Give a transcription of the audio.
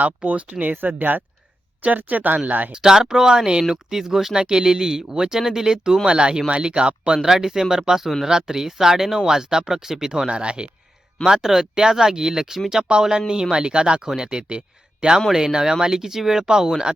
पोस्टने सध्या चर्चेत आणला आहे. स्टार प्रवाहाने नुकतीच घोषणा केलेली वचन दिले तू मला ही मालिका 15 डिसेंबरपासून रात्री 9:30 वाजता प्रक्षेपित होणार आहे. मात्र त्या जागी लक्ष्मीच्या पावलांनी ही मालिका दाखवण्यात येते. त्यामुळे नव्या मालिकेची वेळ पाहून.